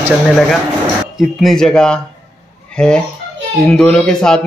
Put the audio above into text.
चलने लगा। इतनी जगह है इन दोनों के साथ।